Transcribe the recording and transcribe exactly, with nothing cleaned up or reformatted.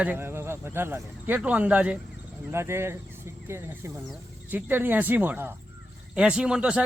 હવે વધારે લાગે. કેટલો અંદાજે? અંદાજે સિત્તેર એંસી મણનો. સિત્તેરથી એંસી મણ. હા. એંસી મણ તો સાહેબ.